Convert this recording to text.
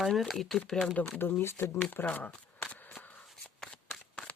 Намір іти прямо до міста Дніпра.